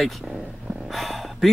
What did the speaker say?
Like, being